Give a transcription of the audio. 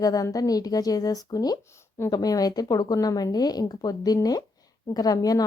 అదంతా నీట్గా చేసేసుకుని ఇంకా మేమైతే పడుకున్నామండి. ఇంక పొద్దున్నే ఇంకా రమ్య.